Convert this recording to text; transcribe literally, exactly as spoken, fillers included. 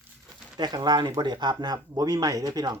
แต่ข้างล่างนี่บ่ได้พับนะครับบ่มีไม้เด้อพี่น้อง